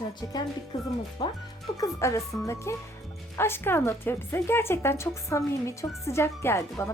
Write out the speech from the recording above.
Çeken bir kızımız var. Bu kız arasındaki aşkı anlatıyor bize. Gerçekten çok samimi, çok sıcak geldi bana.